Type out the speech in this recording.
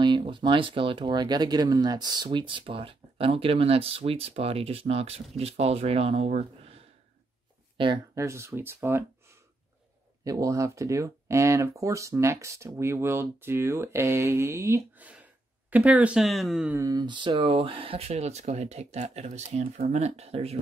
With my Skelator, I gotta get him in that sweet spot. If I don't get him in that sweet spot, he just falls right on over. There's a sweet spot. It will have to do. And of course, next we will do a comparison. So actually, let's go ahead and take that out of his hand for a minute. There's a